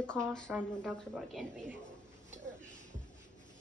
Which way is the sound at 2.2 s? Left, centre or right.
Right.